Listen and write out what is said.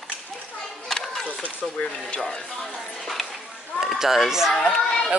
This looks so weird in the jar. It does. Yeah.